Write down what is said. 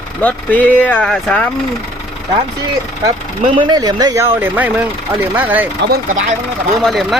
รถปี 34 ครับ มึงได้เหลี่ยมได้ อย่าเอาเหลี่ยมมาให้มึง เอาเหลี่ยมมาก็ได้ เอาเบิ่งกระบะ เบิ่งกระบะ มึงเอาเหลี่ยมมา